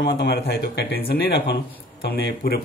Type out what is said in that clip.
તમારે થાય તો કાંઈ ટેન્શન નહીં રાખવાનું, તમને પૂરેપૂરું.